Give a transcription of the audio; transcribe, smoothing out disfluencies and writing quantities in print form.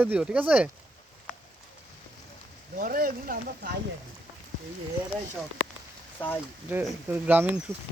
দিও, ঠিক আছে? ধরে এগুলো আমরা খাই আর কি। এই এরাই সব চাই। গ্রামীণ।